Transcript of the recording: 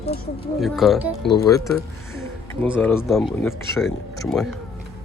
Яка? Ловити? Ну, зараз дам, не в кишені. Тримай.